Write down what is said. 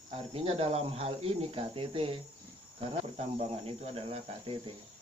Artinya dalam hal ini KTT, karena pertambangan itu adalah KTT.